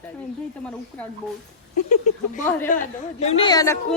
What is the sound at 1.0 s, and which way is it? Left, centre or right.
Speech, centre.